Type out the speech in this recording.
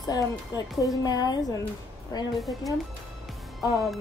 That I'm like closing my eyes and randomly picking them.